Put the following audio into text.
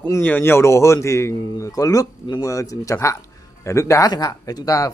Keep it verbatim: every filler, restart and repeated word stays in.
Cũng nhiều, nhiều đồ hơn thì có nước chẳng hạn, để nước đá chẳng hạn, để chúng ta.